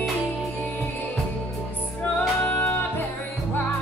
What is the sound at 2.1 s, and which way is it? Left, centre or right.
Music, left.